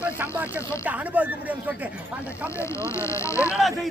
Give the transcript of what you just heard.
சம்பாதிச்ச சொத்தை அனுபவிக்க முடியும்னு சொல்லிட்டு அந்த கம்யூனிட்டி என்னடா?